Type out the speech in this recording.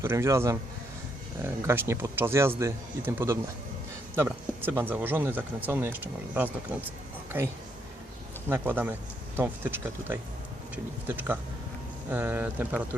Którymś razem, gaśnie podczas jazdy i tym podobne. Dobra, cyban założony, zakręcony, jeszcze może raz dokręcę. Ok. Nakładamy tą wtyczkę tutaj, czyli wtyczka temperatury.